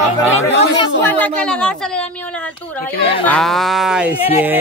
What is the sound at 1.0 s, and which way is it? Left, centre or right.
Speech, centre.